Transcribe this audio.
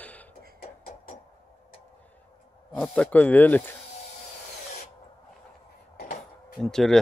Вот такой велик. Интересно.